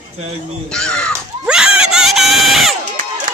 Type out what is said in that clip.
Tag me in. Run, Levi!